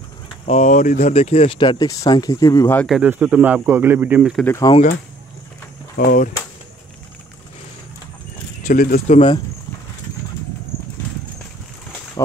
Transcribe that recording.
और इधर देखिए स्टैटिक्स सांख्यिकी विभाग का है दोस्तों, तो मैं आपको अगले वीडियो में इसको दिखाऊंगा। और चलिए दोस्तों मैं।